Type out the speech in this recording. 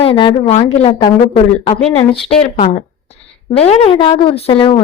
ஏதாவது வாங்கிடலாம் தங்க பொருள் அப்படின்னு நினைச்சிட்டே இருப்பாங்க. வேற ஏதாவது ஒரு செலவு.